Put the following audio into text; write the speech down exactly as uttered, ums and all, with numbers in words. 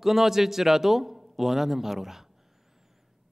끊어질지라도 원하는 바로라.